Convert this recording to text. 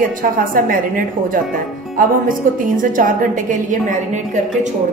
अच्छा खासा मैरिनेट हो जाता है। अब हम इसको 3 से 4 घंटे के लिए मैरिनेट करके छोड़।